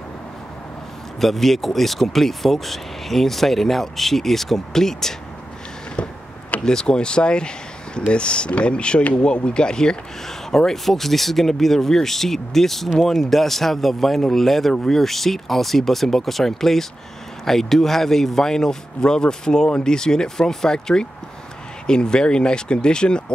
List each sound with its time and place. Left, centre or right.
1.2 s speech: centre
6.0 s a sound: left
6.6 s speech: left
10.5 s speech: centre; by 23.3 s left